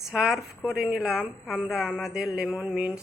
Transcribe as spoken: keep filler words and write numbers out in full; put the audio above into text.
Serve করে নিলাম আমরা আমাদের লেমন মিন্ট।